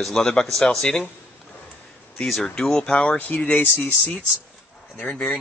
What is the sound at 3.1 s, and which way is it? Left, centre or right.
Speech, left.